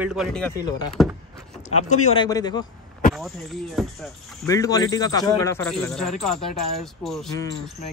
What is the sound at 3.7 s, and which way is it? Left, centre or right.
Speech, centre.